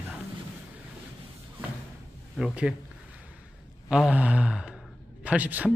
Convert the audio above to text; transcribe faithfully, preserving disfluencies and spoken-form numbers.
이렇게 아 팔십삼.